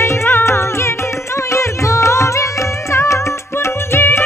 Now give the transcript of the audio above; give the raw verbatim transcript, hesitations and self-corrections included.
இறைவா என்னுயிர் கோவிந்தா. உன்.